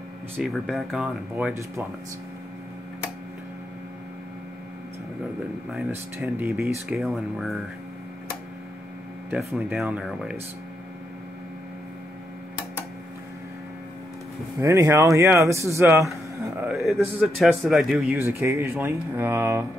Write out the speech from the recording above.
Receiver back on, and boy, it just plummets. So we go to the minus 10 dB scale, and we're definitely down there a ways. Anyhow, yeah, this is a test that I do use occasionally.